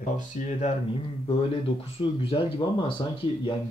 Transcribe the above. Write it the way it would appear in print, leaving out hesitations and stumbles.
Tavsiye eder miyim? Böyle dokusu güzel gibi ama sanki yani.